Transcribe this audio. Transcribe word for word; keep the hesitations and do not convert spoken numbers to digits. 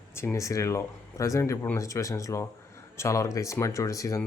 చిన్ని సీరియల్లో. ప్రజెంట్ ఇప్పుడున్న సిచ్యువేషన్స్లో చాలా వరకు ఇస్మార్ట్ జోడీ సీజన్.